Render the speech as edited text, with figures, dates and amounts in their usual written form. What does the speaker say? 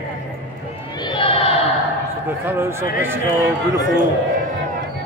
So the colors of Mexico, beautiful.